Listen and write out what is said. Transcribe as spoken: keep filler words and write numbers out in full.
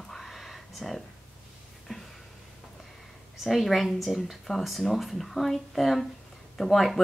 So sew your ends in to fasten off and hide them. The white will